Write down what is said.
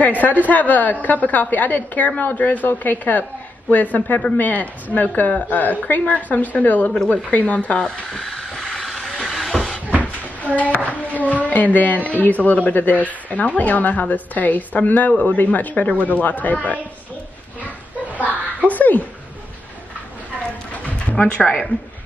Okay, so I just have a cup of coffee. I did caramel drizzle K-Cup with some peppermint mocha creamer. So I'm just going to do a little bit of whipped cream on top. And then use a little bit of this. And I'll let you all know how this tastes. I know it would be much better with a latte, but we'll see. I'm going to try it.